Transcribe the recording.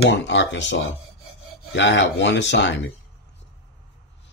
One, Arkansas. Y'all have one assignment.